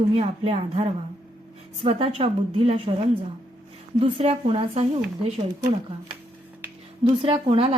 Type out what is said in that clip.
तुम्ही आपले आधार व्हा. स्वतःच्या बुद्धीला शरण जा. दुसऱ्या कुणाचाही उपदेश ऐकू नका. दुसऱ्या कोणाला.